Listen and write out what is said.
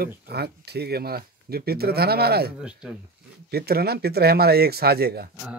हाँ ठीक है महाराज। जो पितृ था ना महाराज, पितृ ना, पितृ है हमारा एक साझे का।